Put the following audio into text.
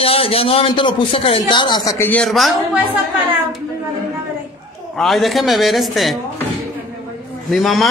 Ya nuevamente lo puse a calentar hasta que hierva. Ay, déjeme ver este. Mi mamá.